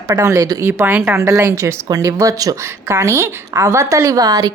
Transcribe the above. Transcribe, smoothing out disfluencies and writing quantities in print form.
చెప్పడం లేదు. ఈ పాయింట్ అండర్లైన్ చేసుకోండి. ఇవ్వచ్చు, కానీ అవతలి వారి.